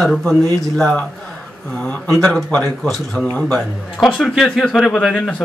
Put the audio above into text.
रूपन्देही जिल्ला अन्तर्गत परेको कसुर सन्दर्भमा बयान। कसुर के थियो थोरै बताइदिनु न।